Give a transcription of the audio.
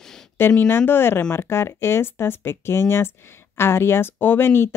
Terminando de remarcar estas pequeñas áreas o venitas.